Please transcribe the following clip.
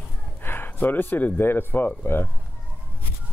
So this shit is dead as fuck, man.